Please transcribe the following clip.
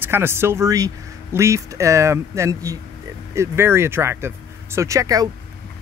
It's kind of silvery leafed and very attractive. So check out.